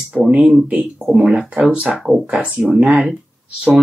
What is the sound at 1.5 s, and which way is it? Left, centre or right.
Speech, right.